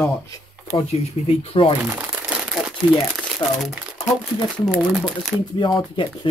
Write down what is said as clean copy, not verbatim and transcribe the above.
Produce we've tried up to yet, so hope to get some more in, but they seem to be hard to get to.